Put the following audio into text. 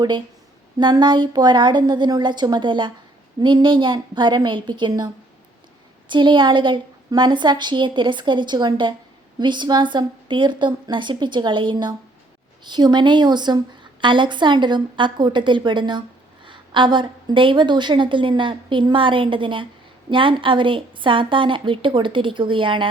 കൂടെ നന്നായി പോരാടുന്നതിനുള്ള ചുമതല നിന്നെ ഞാൻ ഭരമേൽപ്പിക്കുന്നു. ചിലയാളുകൾ മനസാക്ഷിയെ തിരസ്കരിച്ചുകൊണ്ട് വിശ്വാസം തീർത്തും നശിപ്പിച്ചു കളയുന്നു. ഹ്യുമനയോസും അലക്സാണ്ടറും അക്കൂട്ടത്തിൽപ്പെടുന്നു. അവർ ദൈവദൂഷണത്തിൽ നിന്ന് പിന്മാറേണ്ടതിന് ഞാൻ അവരെ സാത്താന് വിട്ടുകൊടുത്തിരിക്കുകയാണ്.